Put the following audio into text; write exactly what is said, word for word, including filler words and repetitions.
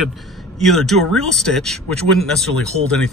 Either do a real stitch, which wouldn't necessarily hold anything.